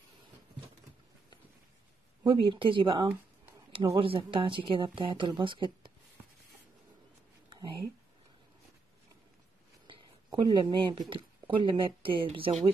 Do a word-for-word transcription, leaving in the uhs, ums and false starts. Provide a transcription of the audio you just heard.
وبيبتدي بقى الغرزة بتاعتي كده بتاعت الباسكت اهي. كل ما بت... كل ما بتزودي.